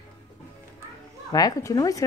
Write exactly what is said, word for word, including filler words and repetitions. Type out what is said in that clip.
Vai, continua escrevendo.